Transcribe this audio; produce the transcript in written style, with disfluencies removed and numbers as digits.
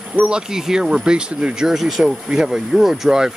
We're lucky here, we're based in New Jersey, so we have a Eurodrive.